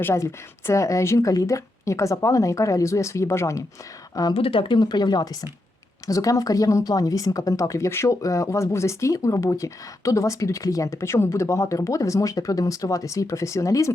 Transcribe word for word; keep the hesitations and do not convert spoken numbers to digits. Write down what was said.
Жезлів. Це е, жінка-лідер, яка запалена, яка реалізує свої бажання. Е, Будете активно проявлятися. Зокрема, в кар'єрному плані вісімка пентаклів. Якщо е, у вас був застій у роботі, то до вас підуть клієнти. Причому буде багато роботи, ви зможете продемонструвати свій професіоналізм.